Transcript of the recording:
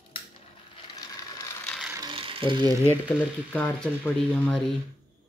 और ये red colour की कार चल पड़ी हमारी।